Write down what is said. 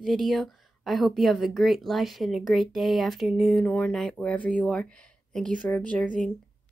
Video. I hope you have a great life and a great day, afternoon or night, wherever you are. Thank you for observing.